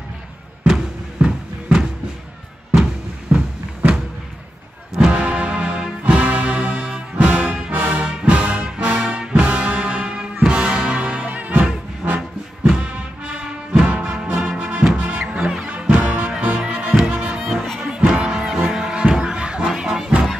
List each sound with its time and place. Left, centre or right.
0.7 s music: centre
3.3 s a sound: right
4.9 s music: centre
11.2 s music: right; by 15.7 s centre
15.7 s music: right
17.4 s music: centre